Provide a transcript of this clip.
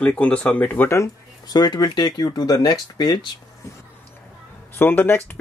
Click on the submit button. So it will take you to the next page. So on the next